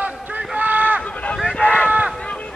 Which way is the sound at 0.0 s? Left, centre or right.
Right.